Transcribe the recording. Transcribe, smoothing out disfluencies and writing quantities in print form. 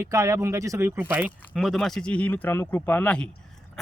काळ्या भुंगाची सगळी कृपा आहे, मधमाशीची ही मित्रांनो कृपा नाही.